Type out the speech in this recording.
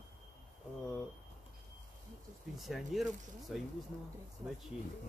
Пенсионерам союзного значения.